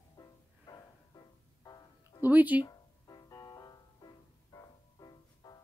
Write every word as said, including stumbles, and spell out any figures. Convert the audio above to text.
Luigi.